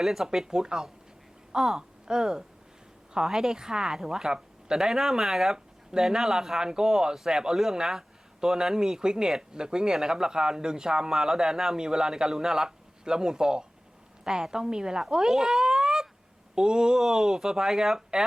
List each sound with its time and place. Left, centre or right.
0.0 s a woman's voice: centre